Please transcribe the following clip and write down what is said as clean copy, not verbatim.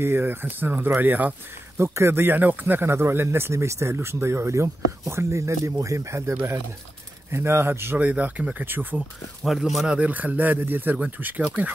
خصنا نهضروا عليها. Donc ضيعنا وقتنا كنهضروا على الناس اللي ما يستاهلوش نضيعوا عليهم، وخلينا اللي مهم بحال دابا هاد هنا هاد الجريدة كما كتشوفوا، وهاد المناظر الخلابه ديال تاركوان توشكا. وكاين.